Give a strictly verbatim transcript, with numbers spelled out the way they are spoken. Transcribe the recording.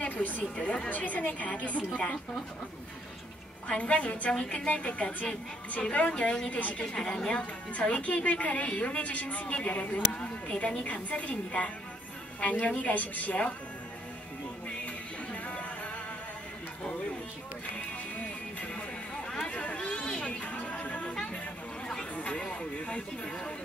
볼 수 있도록 최선을 다하겠습니다. 관광 일정이 끝날 때까지 즐거운 여행이 되시길 바라며 저희 케이블카를 이용해주신 승객 여러분 대단히 감사드립니다. 안녕히 가십시오. 아, 저기.